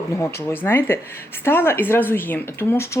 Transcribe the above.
Чогось, знаєте, встала і зразу їм, тому що.